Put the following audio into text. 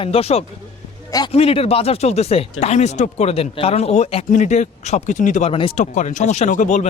দর্শক, 1 মিনিটের বাজার চলতেছে, টাইম স্টপ করে দেন, কারণ ও 1 মিনিটে সবকিছু নিতে পারবে না। স্টপ করেন, সমস্যা নেই, ওকে বলবেন।